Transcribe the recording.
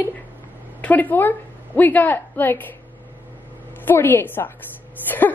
24, we got like 48 socks.